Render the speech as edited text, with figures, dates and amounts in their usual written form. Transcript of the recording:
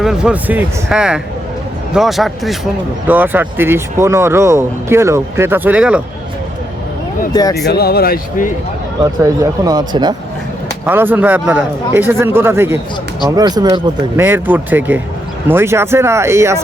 746। হ্যাঁ। 10 38 15। 10 38 15। কি হলো, ক্রেতা চলে গেল? গেল, আবার আসবি। আচ্ছা, এই যে এখনো আছে না? ভালো আছেন ভাই আপনারা? এসেছেন কোথা থেকে? আমরা এসেছি মেহেরপুর থেকে। মেহেরপুর থেকে। মহিষ আছে না এই?